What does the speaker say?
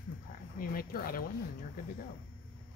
Okay, you make your other one and you're good to go.